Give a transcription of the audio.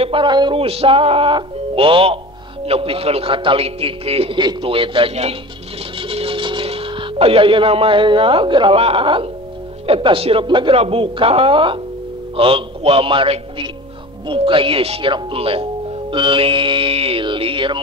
Parang rusak. Bo, nepikeun kataliti kitu eta nya. Aya ieu nama engal geralaan. Eta sirupna geura buka. Heuh, ku marek di buka ieu sirupna. Lilir.